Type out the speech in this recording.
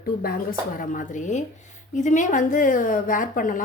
2 bangles வர மாதிரி. இதுவுமே வந்து வேர் பண்ணலாம்.